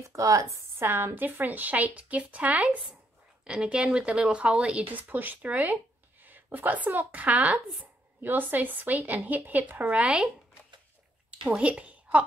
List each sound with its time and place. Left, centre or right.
0.0 s a woman's voice: right
0.8 s a woman's voice: right